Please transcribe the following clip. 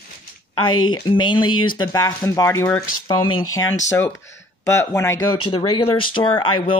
I mainly use the Bath & Body Works foaming hand soap, but when I go to the regular store, I will